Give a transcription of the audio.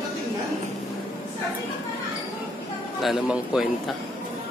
Wala namang kwenta.